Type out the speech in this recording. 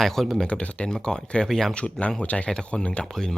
ลายคนเป็นเหมือนกับ The Strength มาก่อน เคยพยายามฉุดรั้งหัวใจใครสักคนหนึ่งกลับคืนมา